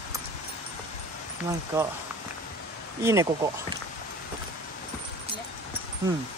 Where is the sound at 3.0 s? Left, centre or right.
Centre.